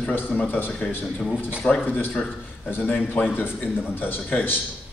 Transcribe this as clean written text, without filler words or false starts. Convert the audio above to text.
Interest in the Montesa case and to move to strike the district as a named plaintiff in the Montesa case.